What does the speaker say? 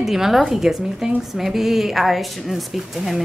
Dímelo, he gives me things. Maybe I shouldn't speak to him.